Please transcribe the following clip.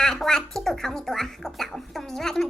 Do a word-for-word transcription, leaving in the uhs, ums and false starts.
เพราะว่าที่ตูดเขามีตัวกบเหลาตรงนี้เวลาที่มัน